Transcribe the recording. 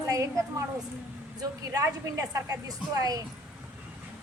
एकच माणूस जो की राजबिंड्यासारखा दिसतो आहे.